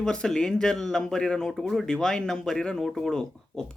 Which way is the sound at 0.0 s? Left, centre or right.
Left.